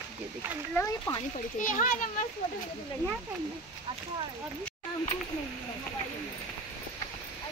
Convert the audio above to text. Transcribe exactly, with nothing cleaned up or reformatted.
ये देखिए ये पानी पड़ी। हाँ, मस्त। अच्छा। अभी।